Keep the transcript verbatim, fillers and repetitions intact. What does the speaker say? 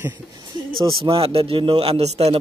So smart that you know understand.